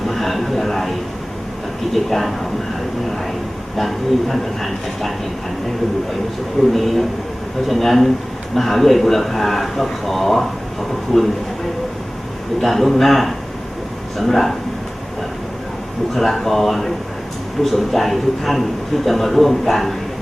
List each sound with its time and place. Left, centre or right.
0.1 s speech: centre
3.8 s speech: centre
6.7 s speech: centre
12.5 s speech: centre
16.1 s speech: centre